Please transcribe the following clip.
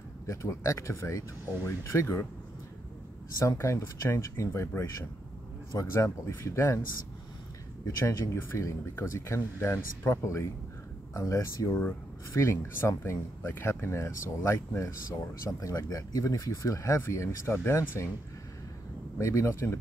that will activate or will trigger some kind of change in vibration. For example, if you dance, you're changing your feeling, because you can't dance properly unless you're feeling something like happiness or lightness or something like that. Even if you feel heavy and you start dancing, maybe not in the